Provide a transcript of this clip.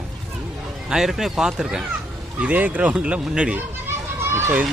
நான் ஏற்கனவே பார்த்துருக்கேன் இதே கிரவுண்டில் முன்னாடி. இப்போ.